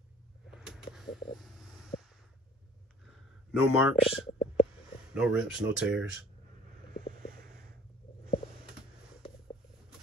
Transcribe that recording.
No marks, no rips, no tears.